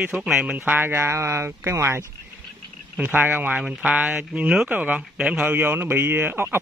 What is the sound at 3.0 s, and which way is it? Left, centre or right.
Speech, right.